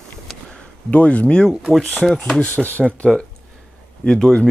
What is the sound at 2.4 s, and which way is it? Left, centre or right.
Speech, left.